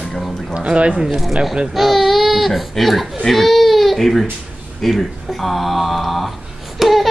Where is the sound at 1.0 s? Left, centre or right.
Centre.